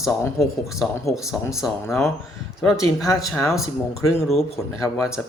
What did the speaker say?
2662622 เนาะสำหรับจีนภาคเช้า 10โมงครึ่งรู้ผลนะครับว่าจะ